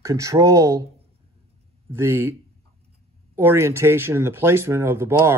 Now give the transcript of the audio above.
control the orientation and the placement of the bar.